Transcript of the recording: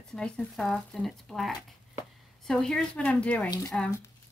It's nice and soft and it's black. So here's what I'm doing.